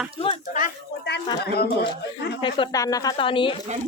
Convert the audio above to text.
นู่นไปกดดัน ไปกดดันนะคะ ตอนนี้